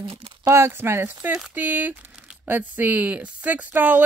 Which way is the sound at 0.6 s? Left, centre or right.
Right.